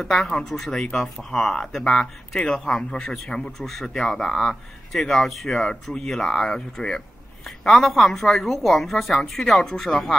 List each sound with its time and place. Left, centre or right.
0.0 s a woman's voice: centre
3.4 s speech: centre
7.4 s a woman's voice: centre